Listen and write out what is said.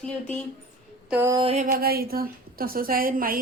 होती. तर हे बघा, इथं तसंच आहे माई.